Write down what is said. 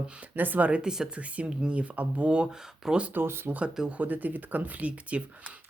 не сваритися цих 7 днів, або просто слухати, уходити від конфліктів.